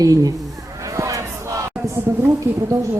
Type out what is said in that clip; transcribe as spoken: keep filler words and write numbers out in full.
Себе в руки і продовжувати.